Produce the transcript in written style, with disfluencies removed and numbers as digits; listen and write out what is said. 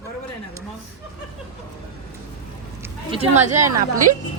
किती मजा आहे ना आपली.